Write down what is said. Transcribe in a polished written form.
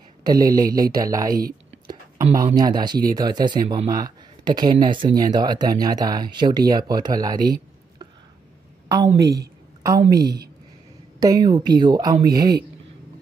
တလိမ့်လိမ့်လိမ့်တက်လာ၏။အမှောင်မျှသာရှိသေးသောဇက်စင်ပေါ်မှတခဲနက်ဆူညံသောအသံများသာရုတ်တရက်ပေါ်ထွက်လာသည်။အောင်မီအောင်မီသိန်းယူပြည်ကိုအောင်မီဟိ။